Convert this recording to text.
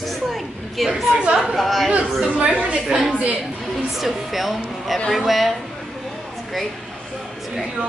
Just like gives Look, the moment it comes in, you can still film everywhere. It's great. It's great.